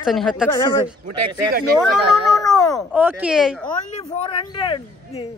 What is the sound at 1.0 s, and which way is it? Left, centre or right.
Speech, right.